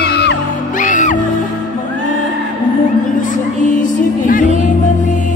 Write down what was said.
Mga gumugulo sa isip. Ngayon'y.